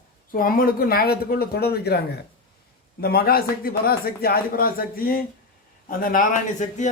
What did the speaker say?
So அம்மனுக்கும் நாகத்துக்கும் உள்ள தொடர் வைக்கிறாங்க. இந்த மகாசக்தி, பராசக்தி, ஆதிபராசக்தியும் அந்த நாராயண சக்தி.